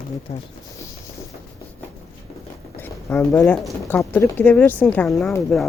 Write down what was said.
Yeter. Yani böyle kaptırıp gidebilirsin kendini abi biraz.